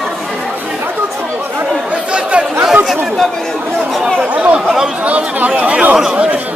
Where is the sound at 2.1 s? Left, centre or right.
Centre.